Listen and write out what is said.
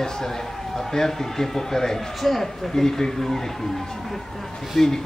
Essere aperta in tempo per Expo, Certo. Quindi per il 2015. E quindi